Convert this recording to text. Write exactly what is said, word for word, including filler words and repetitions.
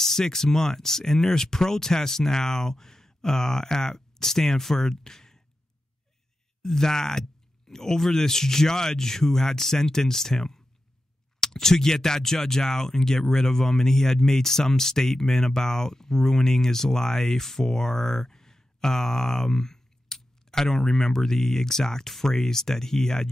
Six months. And there's protests now uh, at Stanford that over this judge who had sentenced him, to get that judge out and get rid of him. And he had made some statement about ruining his life or um, I don't remember the exact phrase that he had.